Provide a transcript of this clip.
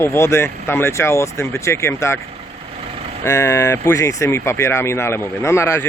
Wody tam leciało z tym wyciekiem, tak. Później z tymi papierami, no ale mówię, no na razie.